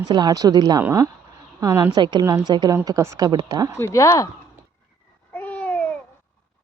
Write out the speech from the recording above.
ಒಂದ್ಸಲ ಆಡ್ಸೋದಿಲ್ಲ ಅವ. ನನ್ನ ಸೈಕಲ್, ನನ್ನ ಸೈಕಲ್ ಅಂತ ಕಸ್ಕ ಬಿಡ್ತಾ. ಇದೆಯಾ?